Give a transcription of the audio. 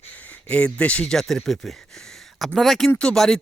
এই দেশি জাতের পেঁপে। আপনারা কিন্তু বাড়িতে।